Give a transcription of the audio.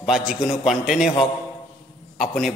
বা যিকোনো কণ্টেণ্টেই হওক, আপুনি।